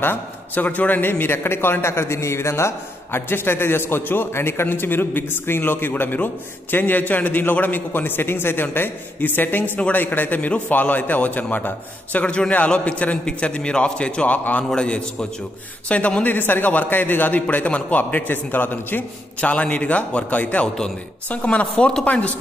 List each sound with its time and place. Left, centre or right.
0.0 s a man's voice: left
19.5 s a man's voice: centre
20.6 s a man's voice: centre